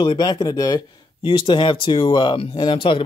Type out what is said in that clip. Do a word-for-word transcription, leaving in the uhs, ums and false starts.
Back in the day, you used to have to, um, and I'm talking